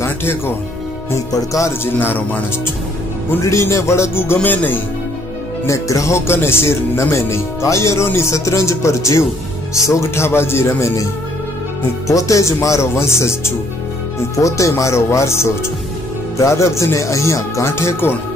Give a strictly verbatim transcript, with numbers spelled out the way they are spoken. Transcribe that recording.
ગાંઠે કોણ? હું પડકાર ઝીલનારો માણસ છું. કુંડળીને વળગવું ગમે નહીં ને ગ્રહો કને શિર નમે નહીં. કાયરોની શતરંજ પર જીવ સોગઠાબાજી રમે નહીં. હું પોતે જ મારો વંશજ છું, હું પોતે મારો વારસો છું. પ્રારબ્ધને અહીંયા ગાંઠે કોણ?